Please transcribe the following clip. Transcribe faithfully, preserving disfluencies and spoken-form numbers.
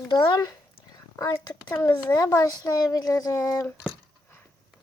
Artık temizliğe başlayabilirim.